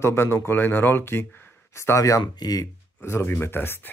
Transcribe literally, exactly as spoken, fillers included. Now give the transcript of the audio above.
To będą kolejne rolki. Wstawiam i zrobimy testy.